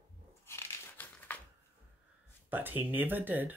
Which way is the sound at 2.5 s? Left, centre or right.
Right.